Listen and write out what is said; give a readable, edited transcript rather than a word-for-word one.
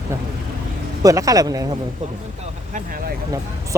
นะ เปิดราคาอะไรเป็นไงครับผม 1,500ครับ นะครับ